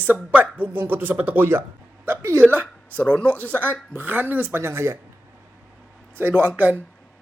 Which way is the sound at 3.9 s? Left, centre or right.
Right.